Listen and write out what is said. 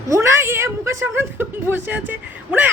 মনে হয় এ মুখের সামনে বসে আছে মনে হয়।